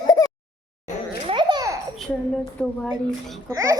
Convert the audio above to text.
ચલો તો વાડીથી કપાસ.